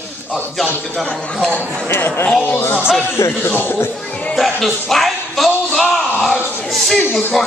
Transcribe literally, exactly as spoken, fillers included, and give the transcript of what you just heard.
Uh, y'all get that on the home. Almost a hundred years old, that despite those odds, she was going.